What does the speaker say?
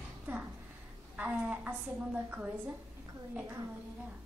Tá. A segunda coisa é colorir a.